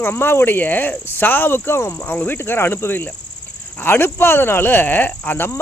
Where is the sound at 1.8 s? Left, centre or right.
Left.